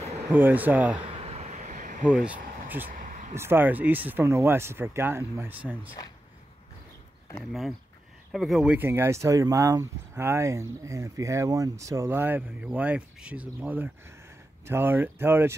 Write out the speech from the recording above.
Who is just as far as east is from the west, has forgotten my sins. Amen. Have a good weekend, guys. Tell your mom hi, and if you have one still alive, and your wife, she's a mother, tell her that you